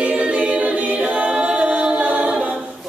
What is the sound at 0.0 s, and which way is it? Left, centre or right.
A capella, right.